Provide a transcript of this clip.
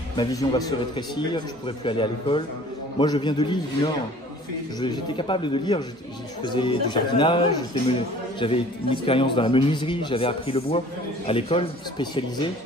Ma vision va se rétrécir, je ne pourrai plus aller à l'école. Moi, je viens de l'île du Nord. J'étais capable de lire, je faisais du jardinage, j'avais une expérience dans la menuiserie, j'avais appris le bois à l'école spécialisée.